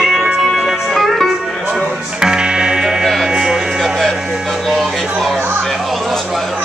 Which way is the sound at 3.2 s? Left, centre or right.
Centre.